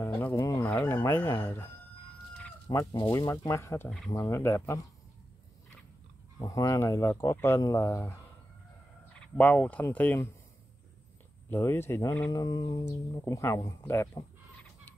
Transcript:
Nó cũng nở này mấy ngày rồi, mất mũi mất mắt hết rồi mà nó đẹp lắm. Mà hoa này là có tên là bao thanh thiên, lưỡi thì nó cũng hồng đẹp lắm.